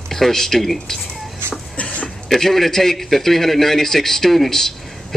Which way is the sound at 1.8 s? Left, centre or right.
Left.